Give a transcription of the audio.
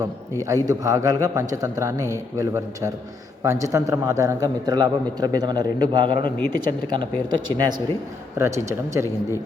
ఈ 5 భాగాలుగా పంచతంత్రాన్ని వెలువరించారు. పంచతంత్రం ఆధారంగా మిత్రలాభం, మిత్రభేదం అనే 2 భాగాలను నీతి చంద్రిక అన్న పేరుతో చిన్నాసూరి రచించడం జరిగింది.